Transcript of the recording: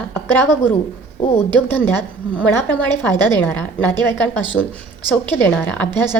11वा गुरु उद्योगधंद्यात मनाप्रमाणे फायदा देणारा, नातेवाईकांपासून सौख्य देणारा, अभ्यासात.